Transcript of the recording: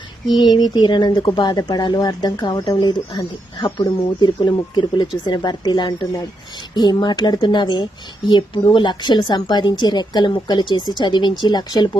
ఏమీ తీరనందుకు బాధపడాలో అర్థం కావటం లేదు అంది. అప్పుడు మూతిరుపులు ముక్కిరుపులు చూసిన భర్త ఇలా అంటున్నాడు, ఏం మాట్లాడుతున్నావే? ఎప్పుడూ లక్షలు సంపాదించి రెక్కలు ముక్కలు చేసి చదివించి లక్షలు.